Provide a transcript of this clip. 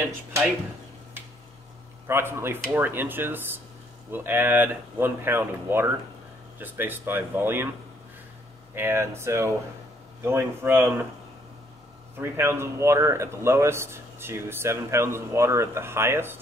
Inch pipe, approximately 4 inches, will add 1 pound of water, just based by volume. And so going from 3 pounds of water at the lowest to 7 pounds of water at the highest.